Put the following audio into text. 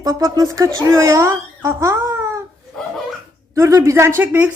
Bak bak nasıl kaçırıyor ya. Aa. Dur dur, bizden çekme.